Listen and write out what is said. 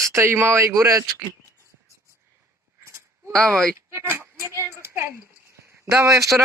Z tej małej góreczki. Dawaj. Czekaj, nie miałem rozpędu. Dawaj jeszcze raz.